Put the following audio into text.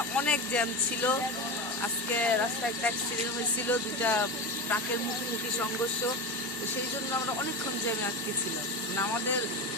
অনেক জ্যাম ছিল আজকে, রাস্তায় একটা অ্যাক্সিডেন্ট হয়েছিল, দুটা ট্রাকের মুখোমুখি সংঘর্ষ, তো সেই জন্য আমরা অনেকক্ষণ জ্যামে আটকে ছিলাম। মানে আমাদের